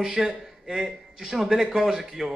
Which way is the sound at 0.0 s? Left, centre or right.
Centre.